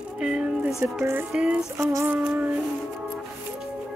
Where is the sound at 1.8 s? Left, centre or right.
Right.